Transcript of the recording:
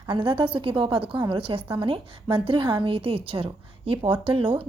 అన్నదాత సుఖీభవ పథకం అమలు చేస్తామని మంత్రి హామీ అయితే ఇచ్చారు. ఈ పోర్టల్లో.